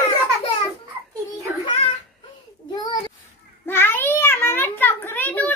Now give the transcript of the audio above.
ଭାଇ, ଆମର ଚକରି।